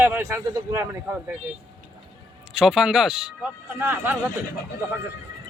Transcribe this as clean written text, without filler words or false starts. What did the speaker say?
সব ফাঙ্গাস। না, 12।